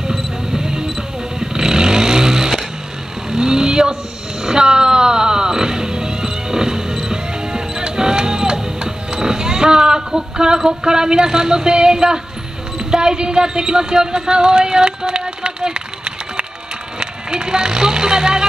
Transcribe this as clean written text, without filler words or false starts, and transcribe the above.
よっしゃー。さあ、こっから皆さんの声援が大事になってきますよ。皆さん応援よろしくお願いしますね。一番トップまで上が